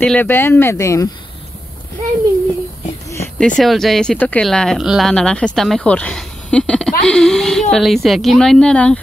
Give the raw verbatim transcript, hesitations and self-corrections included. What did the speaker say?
Dile, ven, Medim. Dice Oljaicito que la, la naranja está mejor. Pero le dice, aquí no hay naranja.